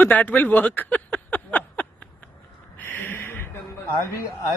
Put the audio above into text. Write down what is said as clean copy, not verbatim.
That will work. I'll be.